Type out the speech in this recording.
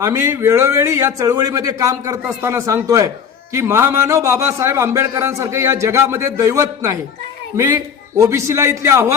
आम्ही वेळोवेळी या चळवळीमध्ये काम करत असताना सांगतोय की महामानव बाबासाहेब आंबेडकरांसारखं या जगामध्ये दैवत नाही. मी ओबीसीला इथले आव्हान.